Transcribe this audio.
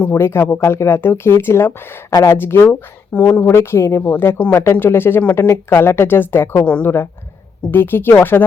ভরে খাবো। কালকে রাতেও খেয়েছিলাম আর আজকেও মন ভরে খেয়ে নেবো। দেখো মাটন চলে এসেছে, মাটনের কালারটা জাস্ট দেখো বন্ধুরা, দেখি কি অসাধারণ।